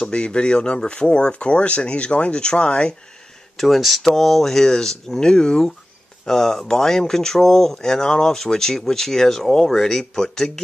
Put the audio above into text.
Will be video number 4, of course, and he's going to try to install his new volume control and on-off switch, which he has already put together.